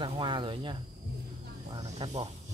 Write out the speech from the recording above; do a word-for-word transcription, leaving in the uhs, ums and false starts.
Ra hoa rồi nhá. Hoa là cắt bỏ.